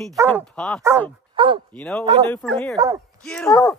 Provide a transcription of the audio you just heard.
Possum. You know what we do from here? Get him!